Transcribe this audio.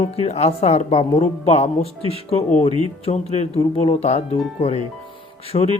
আমলকির আচার বা মোরব্বা মস্তিষ্ক ও হৃদযন্ত্রের দুর্বলতা দূর করে। শরীর।